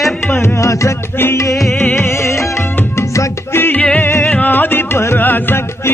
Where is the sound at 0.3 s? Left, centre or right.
Left.